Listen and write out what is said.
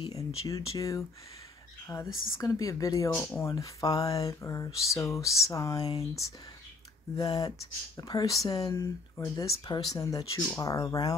And Juju. This is going to be a video on 5 or so signs that the person or this person that you are around.